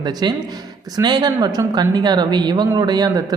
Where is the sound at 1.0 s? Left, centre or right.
Right.